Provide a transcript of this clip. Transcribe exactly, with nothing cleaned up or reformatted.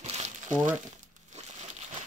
for it.